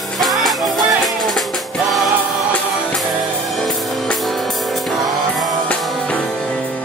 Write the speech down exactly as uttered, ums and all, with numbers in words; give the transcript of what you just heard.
Find a way.